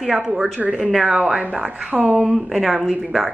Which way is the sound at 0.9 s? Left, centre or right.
Centre.